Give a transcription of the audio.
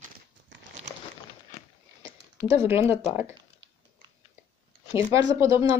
I to wygląda tak. Jest bardzo podobna